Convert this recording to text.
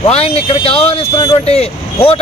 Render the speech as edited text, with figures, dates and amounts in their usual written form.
ఆయన్ని ఇక్కడికి ఆహ్వానిస్తున్నటువంటి.